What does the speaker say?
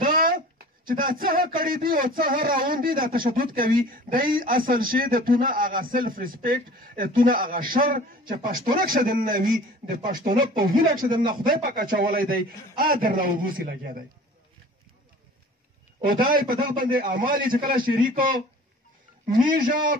دا چې دا څه کړي دي او څه راون دي، دا تشدد کوي، دی اصل شي د تونه هغه self respect، تونه هغه شر چې پښتونه کښې دننه وي، د پښتونه په وینه کښې دننه خدای پاک اچولی دی، آ درنه وبوسي لګیا دی. او دا په دغه باندې اعمال چې کله شریک میږه.